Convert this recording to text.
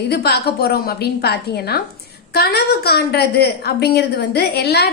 இது பார்க்க போறோம் அப்படின்னு பாத்தீங்கன்னா, கனவு காண்றது அப்படிங்கிறது வந்து எல்லா